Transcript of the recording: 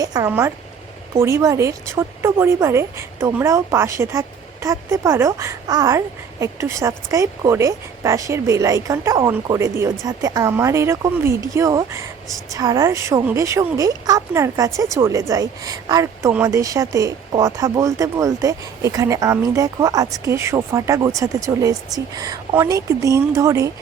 আমার পরিবারের, ছোট্ট পরিবারে তোমরাও পাশে থাকতে পারো। আর একটু সাবস্ক্রাইব করে পাশের বেল আইকনটা অন করে দিও, যাতে আমার এরকম ভিডিও ছাড়ার সঙ্গে সঙ্গেই আপনার কাছে চলে যায়। আর তোমাদের সাথে কথা বলতে বলতে এখানে আমি দেখো আজকে সোফাটা গোছাতে চলে এসেছি। অনেক দিন ধরে।